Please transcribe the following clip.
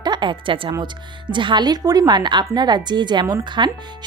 1 চা চামচ। ঝালের পরিমাণ আপনারা যে যেমন খান।